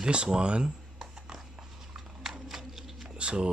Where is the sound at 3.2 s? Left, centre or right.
Right.